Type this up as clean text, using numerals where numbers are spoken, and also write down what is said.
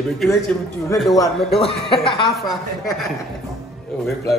Yɛbɛkyɛ mu two. Ne de one, me de one. Half half. Oh, we play.